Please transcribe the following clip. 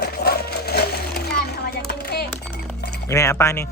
ยายมันทำไมอยากกินเค้ก อีแม่เอาไปนี่